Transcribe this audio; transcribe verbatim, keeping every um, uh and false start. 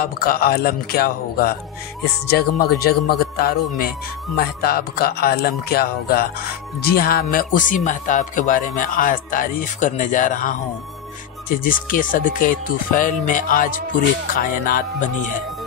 का आलम क्या होगा, इस जगमग जगमग तारों में महताब का आलम क्या होगा। जी हाँ, मैं उसी महताब के बारे में आज तारीफ़ करने जा रहा हूँ जिसके सदक़े तुफ़ैल में आज पूरी कायनात बनी है।